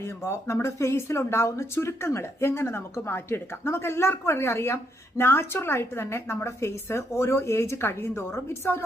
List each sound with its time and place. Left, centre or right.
0.2 s speech: left